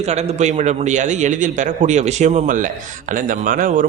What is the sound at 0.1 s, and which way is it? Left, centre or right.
A man's voice, right.